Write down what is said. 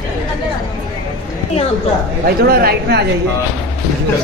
भाई थोड़ा राइट में आ जाइए।